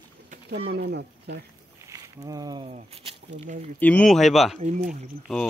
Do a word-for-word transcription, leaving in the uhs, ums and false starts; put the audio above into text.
Imu haiba. Imu haiba. Oh.